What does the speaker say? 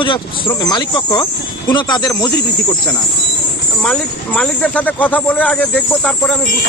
মালিক পক্ষ কোনো তাদের মজুরি বৃদ্ধি করছে না। মালিকদের সাথে কথা বলে আগে দেখবো, তারপরে আমি বুঝতে।